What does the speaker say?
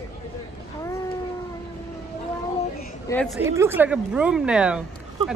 Yes, it looks like a broom now.